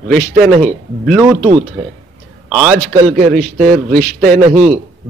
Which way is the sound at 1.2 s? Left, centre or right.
Centre.